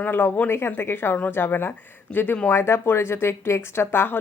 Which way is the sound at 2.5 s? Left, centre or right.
Left.